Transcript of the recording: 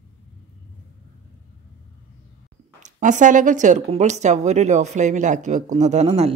മസാലകൾ ചേർക്കുമ്പോൾ സ്റ്റവ് ഒരു ലോ ഫ്ലെയിമിലാക്കി വെക്കുന്നതാണ് നല്ലത്.